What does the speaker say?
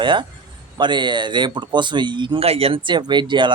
మరి రేపటి కోసం ఇంకా ఎంతసేపు వెయిట్ చేయాలి?